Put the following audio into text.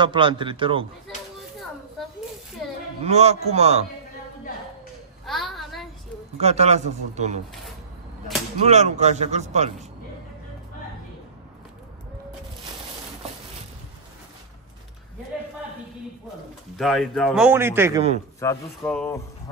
Plantele, te rog. Nu acum. Gata, lasă furtunul. Nu-l arunca așa, că-l spargi. Da, îi dau. Mă, unde-i taică, mă? S-a dus cu...